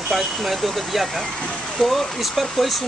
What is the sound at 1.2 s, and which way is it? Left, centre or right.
Speech, centre.